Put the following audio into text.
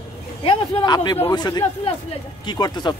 আপনি ভবিষ্যতে কি করতে চাচ্ছেন?